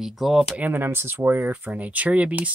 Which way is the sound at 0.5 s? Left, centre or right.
Right.